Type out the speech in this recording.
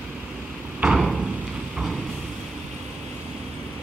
(no speech)